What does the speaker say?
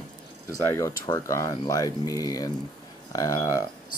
Because I go twerk on LiveMe and.